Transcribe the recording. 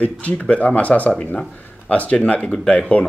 እጅግ በጣም አሳሳቢና አስጨናቂ ጉዳይ ሆኗል።